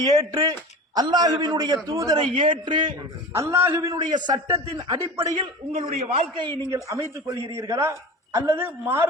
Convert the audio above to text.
ஏற்று, அல்லாஹுவினுடைய தூதரை ஏற்று, அல்லாஹுவினுடைய சட்டத்தின் அடிப்படையில் உங்களுடைய வாழ்க்கையை நீங்கள் அமைத்துக் கொள்கிறீர்களா, அல்லது மாறு